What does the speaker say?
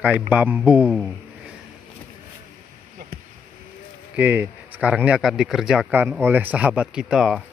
Pakai bambu. Oke, sekarang ini akan dikerjakan oleh sahabat kita.